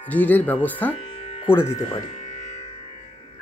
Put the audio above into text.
রিডের ব্যবস্থা করে দিতে পারি।